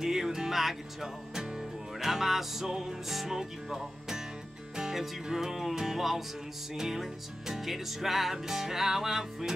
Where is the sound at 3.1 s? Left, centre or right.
Centre.